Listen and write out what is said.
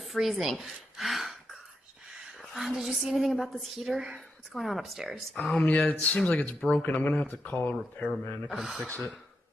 Freezing. Oh, gosh. Did you see anything about this heater? What's going on upstairs? Yeah, it seems like it's broken. I'm gonna have to call a repairman to come fix it.